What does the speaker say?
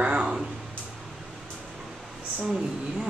Around. So yeah.